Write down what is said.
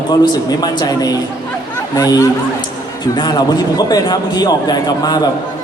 ก็รู้สึกไม่มั่นใจใน ผิวหน้าเราบางทีผมก็เป็นครับบางทีออกแดดกลับมาแบบ